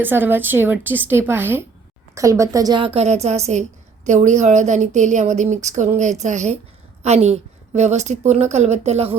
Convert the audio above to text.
सर्वात शेवटची स्टेप आहे. खलबत्ता ज्या आकाराचा असेल तेवढी हळद आणि तेल यामध्ये मिक्स करून घ्यायचं आहे आणि व्यवस्थित पूर्ण खलबत्त्याला.